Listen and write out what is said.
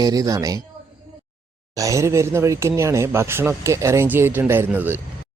കയറിയതാണ്. കയറി വരുന്ന വഴിക്ക് തന്നെയാണ് ഭക്ഷണമൊക്കെ അറേഞ്ച് ചെയ്തിട്ടുണ്ടായിരുന്നത്.